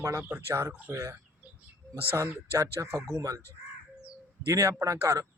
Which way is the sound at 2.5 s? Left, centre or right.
Right.